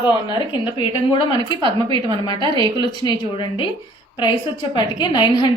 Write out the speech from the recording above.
బాగున్నారు. కింద పీఠం కూడా మనకి పద్మపీఠం అనమాట. రేకులు వచ్చినాయి చూడండి. ప్రైస్ వచ్చేపాటికి 900.